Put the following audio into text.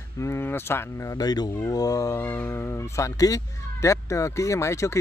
Soạn đầy đủ, soạn kỹ, test kỹ máy trước khi.